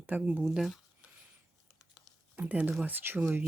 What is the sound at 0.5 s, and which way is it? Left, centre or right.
Speech, centre.